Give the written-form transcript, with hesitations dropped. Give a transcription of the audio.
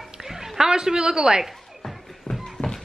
How much do we look alike?